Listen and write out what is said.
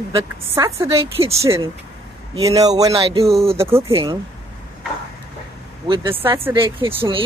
The Saturday kitchen, you know, when I do the cooking with the Saturday kitchen.